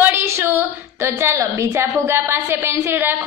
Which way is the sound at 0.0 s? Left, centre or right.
Right.